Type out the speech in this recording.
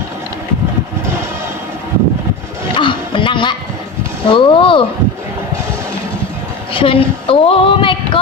อ้าวมันนั่งละ โอ้ เชิญโอ้ my.